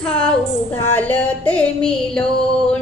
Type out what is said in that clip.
खाऊ घालते मी लोणी.